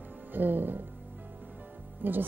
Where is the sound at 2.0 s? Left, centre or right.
Right.